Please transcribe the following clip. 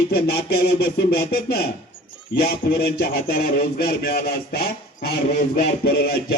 इथं नाक्यावर बसून राहतात ना, या पोरांच्या हाताला रोजगार मिळाला असता. हा रोजगार परराज्यात.